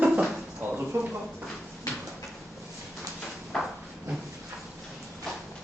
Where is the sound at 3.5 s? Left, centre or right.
Centre.